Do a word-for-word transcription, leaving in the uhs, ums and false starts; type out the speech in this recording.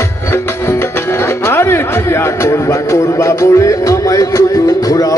আরে বিয়া করবা করবা বলে আমায় শুধু ঘোরাও।